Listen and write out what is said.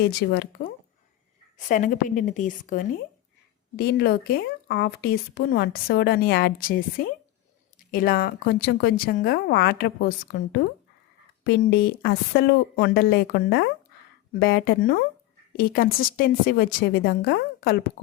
KG వరకు శనగపిండిని తీసుకొని దీనిలోకి half tea spoon వంట సోడాని యాడ్ చేసి ఇలా కొంచెం కొంచెంగా వాటర్ పోసుకుంటూ పిండి అస్సలు ఉండలేకుండా బ్యాటర్ను ఈ కన్సిస్టెన్సీ వచ్చే విధంగా కలుపుకో.